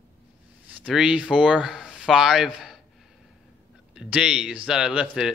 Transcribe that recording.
3, 4, 5 days that I lifted it.